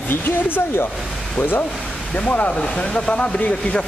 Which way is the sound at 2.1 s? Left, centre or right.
Left.